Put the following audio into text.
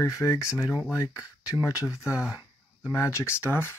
Figs, and I don't like too much of the magic stuff.